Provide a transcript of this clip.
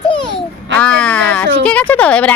শিখে গেছো তো এবার।